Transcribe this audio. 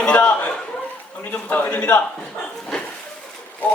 정리 좀 부탁드립니다.